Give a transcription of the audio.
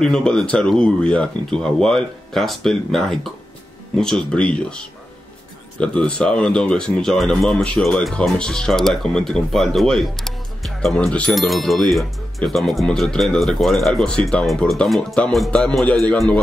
You know by the title who we reacting to Hawal Casper Mágico. Muchos brillos. Ya ustedes saben, no tengo que decir mucha vaina más. Share, like, comment, subscribe, like, comente, comparte, wey. Estamos en 300 el otro día. Ya estamos como entre 30, 340, algo así estamos, pero estamos ya llegando.